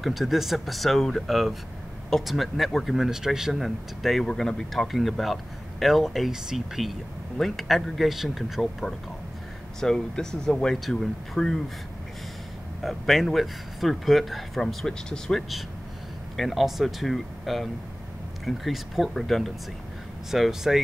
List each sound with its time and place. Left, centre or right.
0.0 s speech: centre
12.8 s speech: centre